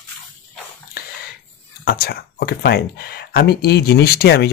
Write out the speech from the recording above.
আচ্ছা, okay fine. আমি এই জিনিসটি আমি